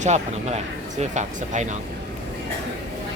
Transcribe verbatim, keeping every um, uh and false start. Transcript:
ชอบขนมอะไร ซื้อฝากเซอร์ไพรส์น้อง